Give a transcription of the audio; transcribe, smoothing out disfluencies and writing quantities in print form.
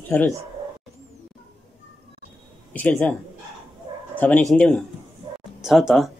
Saroj, scale छ? छ भने एकछिन देऊ न। छ त।